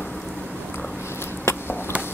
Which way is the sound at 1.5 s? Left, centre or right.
Left.